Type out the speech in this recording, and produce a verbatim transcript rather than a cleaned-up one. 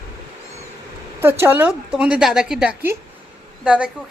তো চলো তোমাদের দাদাকে ডাকি, দাদাকেও।